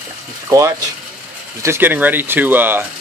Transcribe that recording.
Squatch is just getting ready to